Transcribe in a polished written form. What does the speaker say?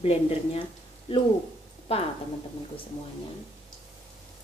Blendernya lupa teman-temanku semuanya.